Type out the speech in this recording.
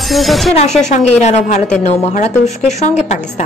News হচ্ছে রাশিয়ার সঙ্গে ইরান ও ভারতের নৌমহড়া, তুরস্কের সঙ্গে পাকিস্তান।